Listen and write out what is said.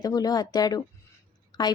పెదవులు అద్దాడు.